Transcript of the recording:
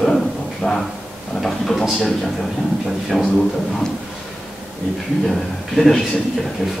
Donc là, la partie potentielle qui intervient, donc la différence de hauteur. Hein. Et puis l'énergie cinétique, elle a quelle forme?